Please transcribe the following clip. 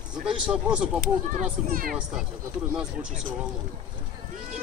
Задаюсь вопросом по поводу трассы Внуково-Остафьево, которая нас больше всего волнует. И